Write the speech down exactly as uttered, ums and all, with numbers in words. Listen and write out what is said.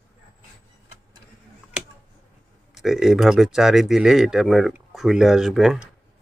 তো এইভাবে চারি দিলে এটা আপনার খুলে আসবে।